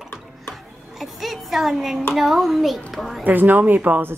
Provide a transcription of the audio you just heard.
I think on the no meatballs. There's no meatballs.